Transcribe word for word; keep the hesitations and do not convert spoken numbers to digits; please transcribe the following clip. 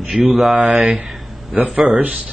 July the first.